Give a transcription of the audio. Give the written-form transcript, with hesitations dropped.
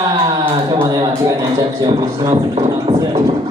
今日もね、間違いないジャッジをお呼びしてます。夏。